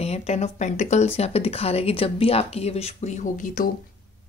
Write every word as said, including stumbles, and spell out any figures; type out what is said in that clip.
Ten of pentacles यहाँ पे दिखा रहा है कि जब भी आपकी ये विश पूरी होगी तो।